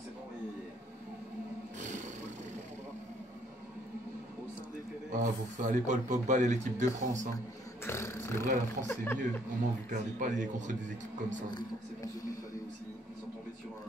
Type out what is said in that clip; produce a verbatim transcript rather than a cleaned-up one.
Ah, vous allez Paul Pogba et l'équipe de France. Hein. C'est vrai, la France c'est mieux. Au moins vous perdez pas les contre des équipes comme ça.